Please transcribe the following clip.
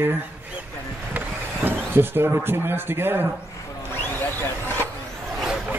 Just over 2 minutes to go.